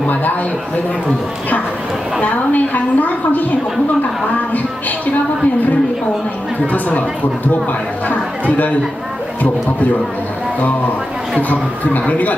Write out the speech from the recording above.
มาได้ไม่น่าเกลียด ค่ะ แล้วในทางด้านความคิดเห็นของผู้กำกับบ้าง คิดว่าภาพยนตร์เรื่องนี้โป๊ไหม คือถ้าสำหรับคนทั่วไปอะครับ ค่ะ ที่ได้ชมภาพยนตร์นะฮะก็คือหนังเรื่องนี้ก็